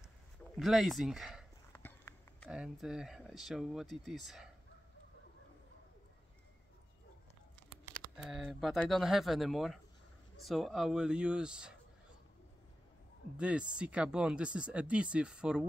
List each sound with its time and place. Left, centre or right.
0.6 s speech: centre
1.7 s horse: centre
2.4 s speech: centre
8.2 s speech: centre
13.4 s speech: centre